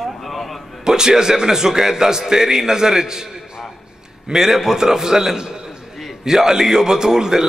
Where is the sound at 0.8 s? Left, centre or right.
Right.